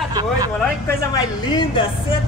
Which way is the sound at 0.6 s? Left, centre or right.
Centre.